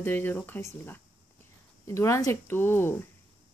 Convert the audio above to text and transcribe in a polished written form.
보여드리도록 하겠습니다. 노란색도.